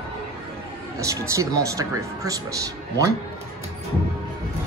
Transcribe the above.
As you can see, the mall's decorated for Christmas. One.